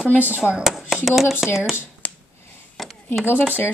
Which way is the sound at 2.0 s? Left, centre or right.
Left.